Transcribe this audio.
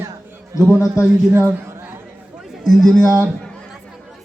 যুবনেতা engineer.